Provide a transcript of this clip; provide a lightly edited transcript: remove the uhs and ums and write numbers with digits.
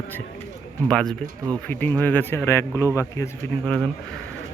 বাজবে। তো ফিটিং হয়ে গেছে, আর র্যাকগুলোও বাকি আছে ফিটিং করার জন্য।